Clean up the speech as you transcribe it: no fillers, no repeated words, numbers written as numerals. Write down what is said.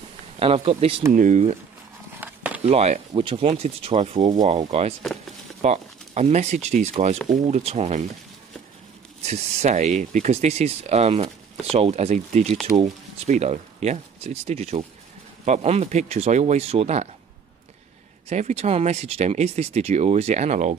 And I've got this new light, which I've wanted to try for a while, guys. But I message these guys all the time to say, because this is sold as a digital speedo, yeah? It's digital. But on the pictures, I always saw that. So every time I message them, is this digital or is it analog?